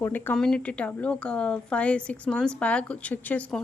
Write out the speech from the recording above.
Community ట్యాబ్లో ఒక 5-6 months back check చేసుకోండి.